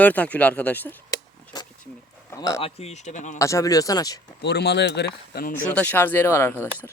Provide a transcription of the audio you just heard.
4 akülü arkadaşlar. Çok gitsin bir. Ama aküyü işte ben ona Açabiliyorsan aç. Korumalığı kırık. Ben onu Şurada şarj yeri var arkadaşlar.